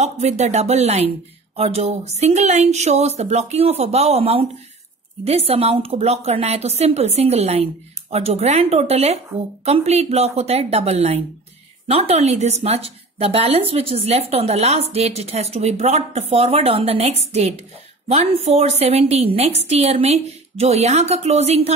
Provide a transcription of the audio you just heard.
With the double line, और जो single line shows the blocking of above amount, this amount को block करना है तो simple single line, और जो ग्रैंड टोटल है वो कंप्लीट ब्लॉक होता है double line. Not only this much, the balance which is left on the last date, it has to be brought forward on the next date. 1/4/17 next year में जो यहाँ का closing था।